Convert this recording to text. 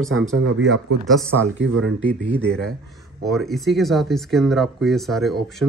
Samsung अभी आपको 10 साल की वारंटी भी दे रहा है। और इसी के साथ इसके अंदर आपको ये सारे ऑप्शन।